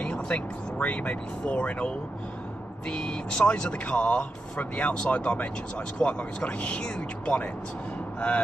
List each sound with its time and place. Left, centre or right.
0.0 s speech: centre
2.9 s speech: centre